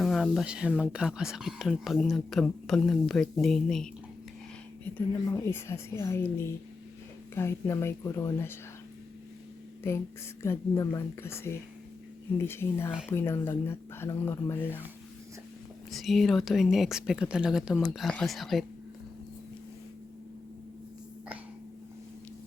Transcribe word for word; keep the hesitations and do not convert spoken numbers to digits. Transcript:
Nga ba siya magkakasakit dun pag, nagka, pag nag-birthday na eh. Ito namang isa si Ailey, kahit na may corona siya. Thanks God naman kasi hindi siya inaapoy ng lagnat, parang normal lang. Si Hiroto, ini-expect ko talaga ito magkakasakit.